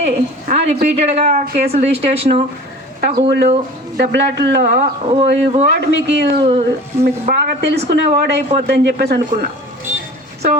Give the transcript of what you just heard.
రిపీటెడ్గా కేసులు రిజిస్ట్రేషను, తగువులు, దెబ్బలాటల్లో ఈ వర్డ్ మీకు బాగా తెలుసుకునే వర్డ్ అయిపోద్ది అని చెప్పేసి అనుకున్నా. సో.